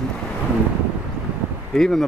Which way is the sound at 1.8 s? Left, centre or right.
Centre.